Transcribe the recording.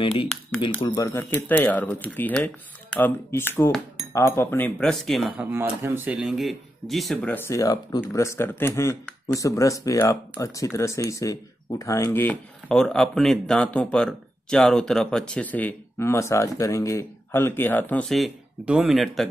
Remedy बिल्कुल बन करके तैयार हो चुकी है। अब इसको आप अपने ब्रश के माध्यम से लेंगे। जिस ब्रश से आप टूथब्रश करते हैं उस ब्रश पे आप अच्छी तरह से इसे उठाएंगे और अपने दांतों पर चारों तरफ अच्छे से मसाज करेंगे हल्के हाथों से 2 मिनट तक।